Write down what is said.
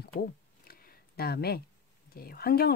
그 다음에 이제 환경을.